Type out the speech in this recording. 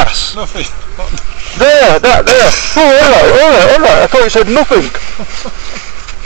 Nothing. There, that there. Oh, all right, all right, all right. I thought you said nothing.